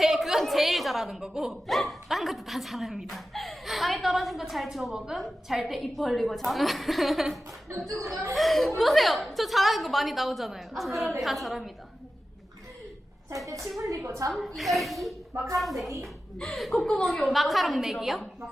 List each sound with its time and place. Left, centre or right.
0.0 s a woman's voice: centre
4.9 s a woman's voice: centre
7.9 s speech: right
8.4 s a woman's voice: centre
13.3 s a woman's voice: right
14.3 s a woman's voice: centre